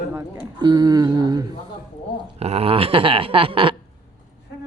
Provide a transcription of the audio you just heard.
맞게. 아.